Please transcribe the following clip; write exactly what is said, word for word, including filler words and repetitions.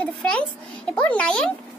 Friends. இப்போ nine.